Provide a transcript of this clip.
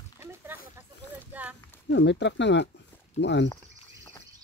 Ay, may truck nakasukulod ka. Yan, may truck na nga. Muan.